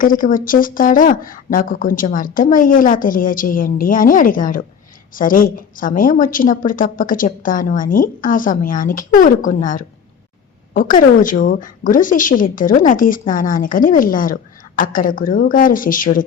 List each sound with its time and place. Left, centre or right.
0.0 s a woman's voice: left